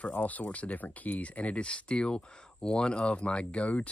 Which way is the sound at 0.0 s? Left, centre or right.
Left.